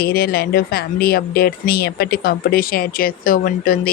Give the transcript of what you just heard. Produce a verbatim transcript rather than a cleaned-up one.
Serial and family అప్డేట్స్ని ఎప్పటికప్పుడు share చేస్తూ ఉంటుంది.